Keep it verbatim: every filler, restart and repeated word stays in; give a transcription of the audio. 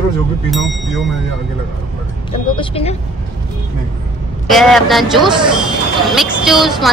जो भी पीना हो पियो, मैं ये आगे लगा रहा हूँ। तुमको कुछ पीना? नहीं। यह है अपना juice, mix juice.